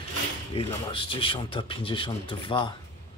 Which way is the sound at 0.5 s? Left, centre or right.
Centre.